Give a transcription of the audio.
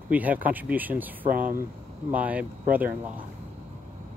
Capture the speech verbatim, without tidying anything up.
We have contributions from my brother-in-law.